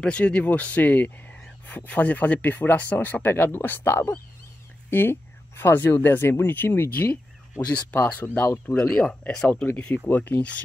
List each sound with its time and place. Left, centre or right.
0.0 s speech: centre; by 4.2 s left
5.6 s speech: left
8.0 s speech: left
8.7 s speech: centre
10.0 s speech: left